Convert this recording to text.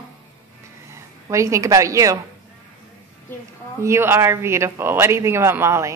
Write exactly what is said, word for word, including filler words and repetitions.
What do you think about you? Beautiful. You are beautiful. What do you think about Molly?